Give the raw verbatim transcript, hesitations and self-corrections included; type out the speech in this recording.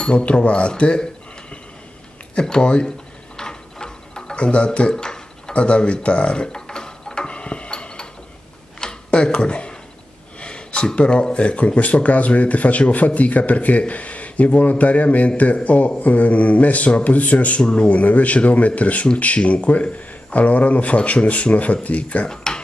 Lo trovate e poi andate ad avvitare. Eccoli. Sì, però ecco, in questo caso vedete facevo fatica perché involontariamente ho eh, messo la posizione sull'uno, invece devo mettere sul cinque, allora non faccio nessuna fatica.